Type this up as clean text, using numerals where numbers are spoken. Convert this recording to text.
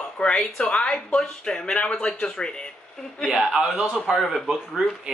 Right? So I pushed him, and I was like, just read it. Yeah, I was also part of a book group.